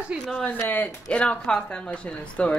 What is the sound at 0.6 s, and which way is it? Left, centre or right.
Speech, left.